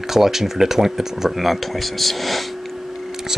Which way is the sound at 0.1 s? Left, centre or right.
Centre.